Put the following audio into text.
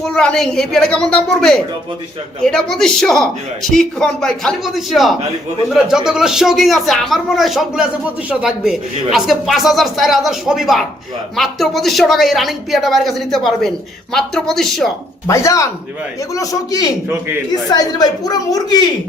Full running. এই পেয়ারা কেমন দাম পড়বে? ওটাও 2500 একদম। এটা 2500? জি ভাই। ঠিক কোন ভাই, খালি 2500? খালি 2500। বন্ধুরা, যতগুলো শৌখিন আছে আমার মনে হয় সবগুলো আছে 2500 থাকবে। জি ভাই। আজকে 5000 4000 সবই বাদ, বাদ। মাত্র 2500 টাকা এই রানিং পিয়াটা বাইরের কাছে নিতে পারবেন, মাত্র 2500। ভাইজান, জি ভাই। এগুলো শৌখিন? কি শৌখিন ভাই। সাইজের ভাই, পুরো মুরগি।